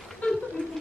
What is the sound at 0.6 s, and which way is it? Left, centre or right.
Music, left.